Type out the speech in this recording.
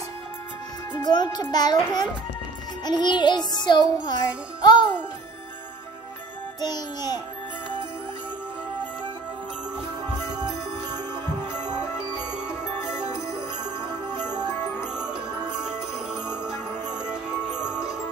I'm going to battle him, and he is so hard. Oh! Dang it.